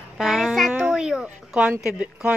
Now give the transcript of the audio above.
Para sa tuyo.